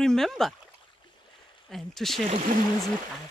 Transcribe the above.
Remember and to share the good news with others.